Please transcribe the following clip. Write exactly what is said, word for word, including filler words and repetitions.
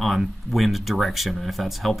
On wind direction and if that's helping.